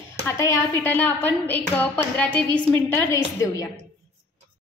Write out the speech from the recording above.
आता या पिठाला आपण एक 15 ते 20 मिनिटं रेस्ट देऊया.